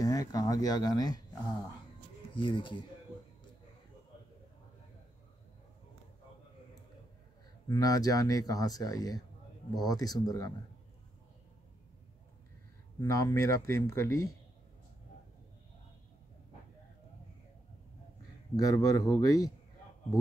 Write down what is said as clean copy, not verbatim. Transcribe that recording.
हैं, कहाँ गया गाने, हाँ ये देखिए, ना जाने कहाँ से आई है, बहुत ही सुंदर गाना है। नाम मेरा प्रेम कली, गड़बड़ हो गई।